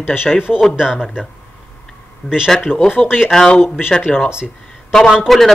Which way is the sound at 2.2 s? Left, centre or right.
Centre.